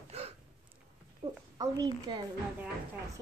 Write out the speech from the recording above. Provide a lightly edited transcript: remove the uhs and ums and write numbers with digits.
I'll read the letter after I see.